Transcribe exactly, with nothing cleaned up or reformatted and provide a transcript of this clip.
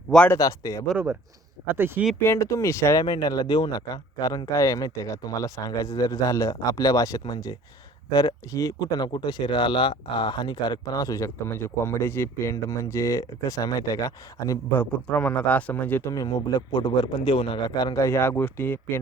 वाढत असते, बरोबर. आता ही पेंड तुम्ही शेळ्या मेंढ्यांना देऊ नका, कारण काय आहे माहिती आहे का, तुम्हाला सांगायचं जर झालं आपल्या भाषेत म्हणजे तर ही कुठं ना कुठं शरीराला हानिकारक पण असू शकतं. म्हणजे कोंबड्याची पेंड म्हणजे कसं आहे माहिती आहे का, आणि भरपूर प्रमाणात असं म्हणजे तुम्ही मुबलक पोटभर पण देऊ नका, कारण का ह्या गोष्टी पेंड.